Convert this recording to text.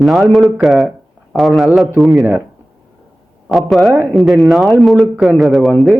நாள் முழுக்க அவர் நல்லா தூங்கினார். அப்போ இந்த நாள் முழுக்கன்றதை வந்து